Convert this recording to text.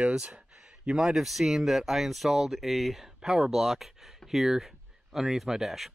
You might have seen that I installed a power block here underneath my dash.